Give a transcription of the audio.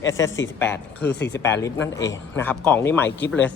SS 48 คือ 48 ลิตรนั่นเองนะครับ กล่องนี้ใหม่กริบเลย